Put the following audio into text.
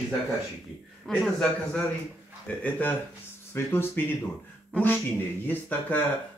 Заказчики. Это заказали, это Святой Спиридон. В Пушкине есть такая.